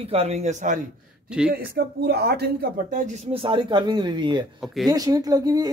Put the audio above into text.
Carving है सारी, ठीक है। इसका पूरा 8 इंच का पट्टा है जिसमें सारी कार्विंग हुई है। ये शीट लगी हुई।